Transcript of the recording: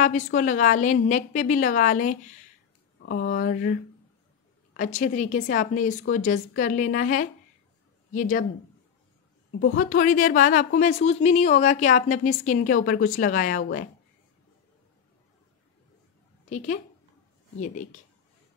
आप इसको लगा लें, नेक पे भी लगा लें और अच्छे तरीके से आपने इसको जज़्ब कर लेना है। ये जब बहुत थोड़ी देर बाद आपको महसूस भी नहीं होगा कि आपने अपनी स्किन के ऊपर कुछ लगाया हुआ है। ठीक है, ये देखिए।